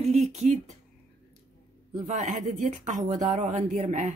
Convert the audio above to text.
Liquide هذا ديال القهوة ضروري غندير معاه.